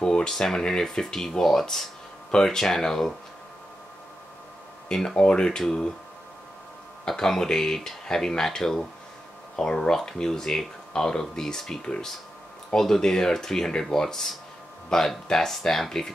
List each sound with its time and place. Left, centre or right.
0.0 s speech: centre
4.8 s speech: centre
7.1 s speech: centre